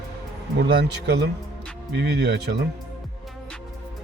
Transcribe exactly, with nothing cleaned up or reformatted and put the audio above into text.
Buradan çıkalım. Bir video açalım.